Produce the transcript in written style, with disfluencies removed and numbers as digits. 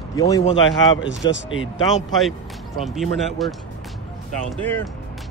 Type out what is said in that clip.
The only ones I have is just a downpipe from BimmerNetwork down there.